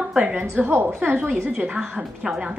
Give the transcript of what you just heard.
本人之后，虽然说也是觉得她很漂亮。